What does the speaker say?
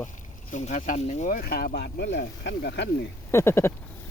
ส่งขาสั้นนี่ โอ้ย ขาบาดหมดเลย คันกับคันนี่